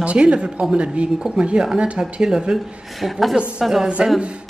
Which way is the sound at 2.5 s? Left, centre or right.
Centre.